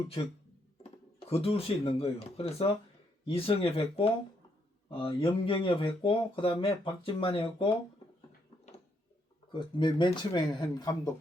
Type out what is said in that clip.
거둘 수 있는 거예요. 그래서 이성엽 했고, 염경엽 했고, 그 다음에 박진만 했고, 그 맨 처음에 한 감독.